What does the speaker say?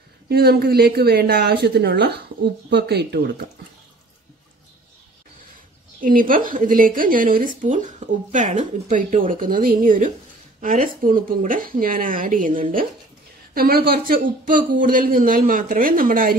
ഇനി നമുക്കിതിലേക്ക് വേണ്ട ആവശ്യത്തിനുള്ള ഉപ്പൊക്കെ ഇട്ട് കൊടുക്കാം. ഇനിയിപ്പം ഇതിലേക്ക് ഞാൻ ഒരു സ്പൂൺ ഉപ്പാണ് ഇപ്പം ഇട്ട് കൊടുക്കുന്നത്. ഇനി ഒരു അര സ്പൂൺ ഉപ്പും കൂടെ ഞാൻ ആഡ് ചെയ്യുന്നുണ്ട്. നമ്മൾ കുറച്ച് ഉപ്പ് കൂടുതൽ നിന്നാൽ മാത്രമേ നമ്മുടെ അരി